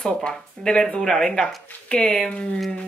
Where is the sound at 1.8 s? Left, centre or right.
Left.